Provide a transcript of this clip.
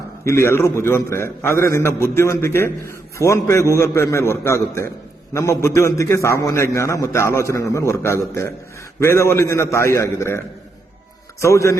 ಇಲ್ಲಿ ಎಲ್ಲರೂ ಬುದ್ಧಿವಂತರೆ. ಆದ್ರೆ ನಿನ್ನ ಬುದ್ಧಿವಂತಿಕೆ phone pay, Google pay ಮೇಲೆ ವರ್ಕ್ ಆಗುತ್ತೆ. ನಮ್ಮ ಬುದ್ಧಿವಂತಿಕೆ ಸಾಮಾನ್ಯ ಜ್ಞಾನ ಮತ್ತೆ ಆಲೋಚನೆಗಳ ಮೇಲೆ ವರ್ಕ್ ಆಗುತ್ತೆ. ವೇದವಲ್ಲಿ ನಿನ್ನ ತಾಯಿ ಆಗಿದ್ರೆ, ಸೌಜನ್ಯ.